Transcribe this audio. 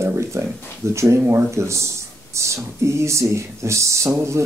Everything. The dream work is so easy. There's so little.